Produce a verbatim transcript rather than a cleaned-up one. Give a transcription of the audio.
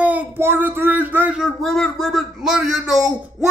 Partner three H Nation, ribbit, ribbit, letting you know.